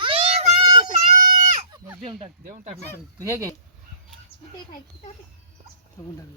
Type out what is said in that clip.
बरं, देऊन टाक. देऊन टाक. तू हे घे. टाकून टाक.